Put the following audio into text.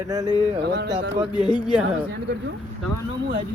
Finally હવે તાપવા બેહી ગયા. સેન્ડ કરજો. તમારું નામ હું?